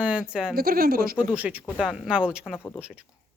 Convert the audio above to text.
Це Декоративна подушка. Подушечку, да, наволочка на подушечку.